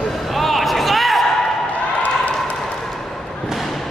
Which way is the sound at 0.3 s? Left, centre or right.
Centre.